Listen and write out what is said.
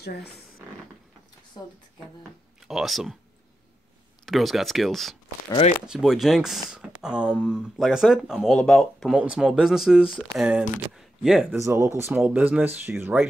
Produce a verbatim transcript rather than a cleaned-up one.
Dress. Sewed it together. Awesome. The girl's got skills. All right, it's your boy Jinx. Um, like I said, I'm all about promoting small businesses, and yeah, this is a local small business. She's right